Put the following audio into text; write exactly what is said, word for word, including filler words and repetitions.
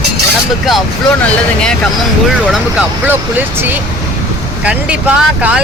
உடம்புக்கு அவ்வளோ நல்லதுங்க கம்மங்கூழ். உடம்புக்கு அவ்வளோ குளிர்ச்சி. கண்டிப்பாக காலை.